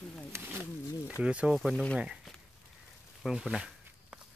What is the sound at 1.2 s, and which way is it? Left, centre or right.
Speech, centre.